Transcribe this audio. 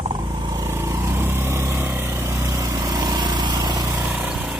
(no speech)